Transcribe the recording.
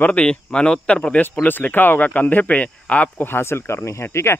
वर्दी, मानो उत्तर प्रदेश पुलिस लिखा होगा कंधे पे, आपको हासिल करनी है, ठीक है।